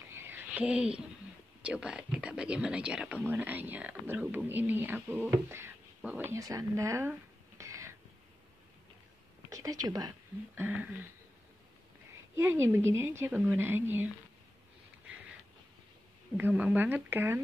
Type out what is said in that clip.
Oke, coba kita bagaimana cara penggunaannya. Berhubung ini aku bawanya sandal, kita coba. Ya hanya begini aja penggunaannya. Gampang banget kan?